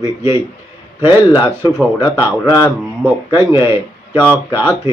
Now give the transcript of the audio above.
Việc gì. Thế là sư phụ đã tạo ra một cái nghề cho cả.